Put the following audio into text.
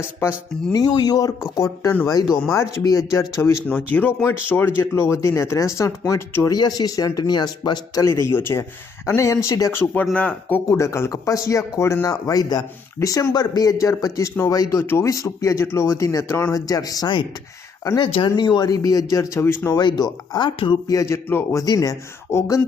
આસપાસ New York cotton વાયદો March 2026નો 0.16 જેટલો વધીને 63.84 સેન્ટની આસપાસ ચાલી રહ્યો છે. અને એનસીડેક્સ ઉપરના કોકુડકલ કપાસિયા ખોળના વાયદા ડિસેમ્બર 2025નો વાયદો 24 રૂપિયા જેટલો વધીને 3060 અને જાન્યુઆરી 2026નો વાયદો 8 રૂપિયા જેટલો વધીને ઓગણ.